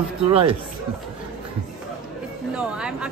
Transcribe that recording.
The rice. No, I'm.